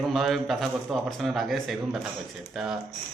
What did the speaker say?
এরকমভাবে ব্যথা করতো অপারেশনের আগে, সেরকম ব্যথা করছে। তা।